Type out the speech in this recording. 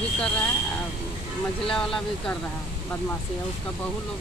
भी कर रहा है, मझिला वाला भी कर रहा है बदमाशी है, उसका बहू लोग।